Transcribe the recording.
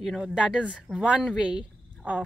That is one way of